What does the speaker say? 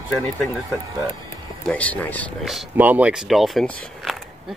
Anything that's like that. Nice, nice, nice. Mom likes dolphins.